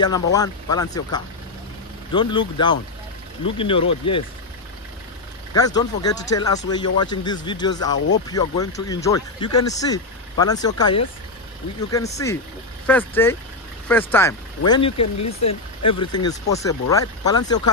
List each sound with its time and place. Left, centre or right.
0.0 s speech: centre
5.5 s speech: centre
16.0 s speech: centre